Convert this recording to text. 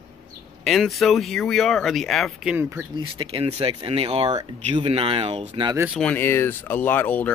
And so here we are the African prickly stick insects, and they are juveniles. Now this one is a lot older.